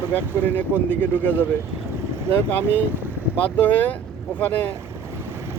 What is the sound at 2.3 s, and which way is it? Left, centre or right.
Speech, left.